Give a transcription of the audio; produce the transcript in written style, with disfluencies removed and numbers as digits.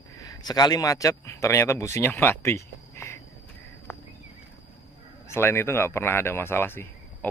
Sekali macet ternyata businya mati. Selain itu nggak pernah ada masalah sih.